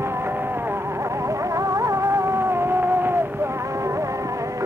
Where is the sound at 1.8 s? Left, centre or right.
Right.